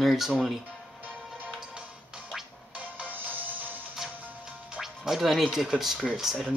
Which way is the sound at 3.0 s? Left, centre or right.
Right.